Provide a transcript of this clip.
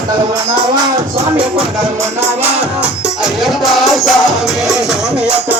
కొండలు ఉన్నావా స్వామి, కొండలు ఉన్నావా అయ్యప్ప స్వామి. స్వామి.